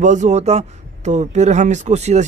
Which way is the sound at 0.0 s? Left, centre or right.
Right.